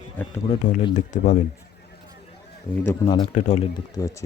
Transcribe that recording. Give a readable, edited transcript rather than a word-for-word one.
একটা করে টয়লেট দেখতে পাবেন। তো এই দেখুন আর একটা টয়লেট দেখতে পাচ্ছি।